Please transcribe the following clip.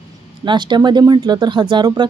नाश्त्यामध्ये म्हटलं तर हजारो.